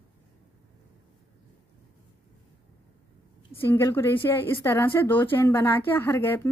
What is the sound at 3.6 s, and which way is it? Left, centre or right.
A woman's voice, centre.